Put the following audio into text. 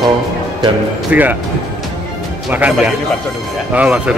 Dan juga makan ya. Ini bakso dulu ya. Oh, bakso.